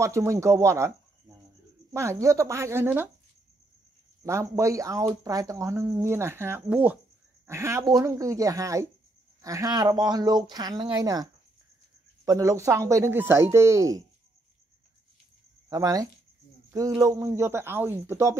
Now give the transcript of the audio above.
ត្តជាមួយអង្គរវត្តអត់? បាទ យកទៅបាចឲ្យនៅហ្នឹង ដើម្បីឲ្យប្រែតទាំងអស់ហ្នឹងមានអាហារបួស។ អាហារបួសហ្នឹងគឺជាអាហារអី? អាហាររបស់លោកឆាន់ហ្នឹងឯងណា។ ប៉ុន្តែលោកសង្ឃពេលហ្នឹងគឺស្រីទេ តាមបានទេ? គឺលោកនឹងយកទៅឲ្យបន្ទាប់។